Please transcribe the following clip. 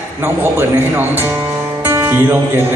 น้องบอกว่าเปิดเนื้อให้น้อง ผีโรงเย็น。